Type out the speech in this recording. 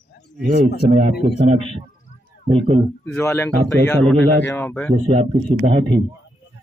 ये इस समय आपके समक्ष बिल्कुल वाले अंकल तैयार होने लगे वहाँ पे, जैसे आप किसी बहुत ही।